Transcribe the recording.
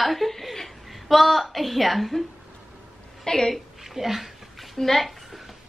Well, yeah. Okay. Yeah. Next.